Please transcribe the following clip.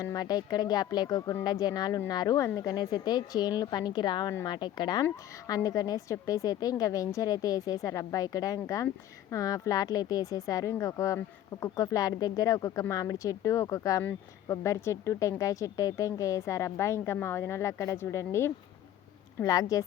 అనమాట. ఇక్కడ గ్యాప్ లేకోకుండా జనాలు ఉన్నారు. అందుకనేసి అయితే చైన్లు పనికి రావన్నమాట ఇక్కడ. అందుకనేసి చెప్పేసి అయితే ఇంకా వెంచర్ అయితే వేసేసారు అబ్బా. ఇక్కడ ఇంకా ఫ్లాట్లు అయితే వేసేసారు. ఇంకా ఒక్కొక్క ఫ్లాట్ దగ్గర ఒక్కొక్క మామిడి చెట్టు, ఒక్కొక్క కొబ్బరి చెట్టు, టెంకాయ చెట్టు అయితే ఇంకా వేసారు అబ్బా. ఇంకా మా వదిన వాళ్ళు అక్కడ చూడండి వ్లాగ్ చేస్తున్నారు.